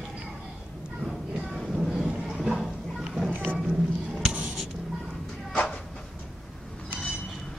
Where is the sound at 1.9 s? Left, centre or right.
Centre.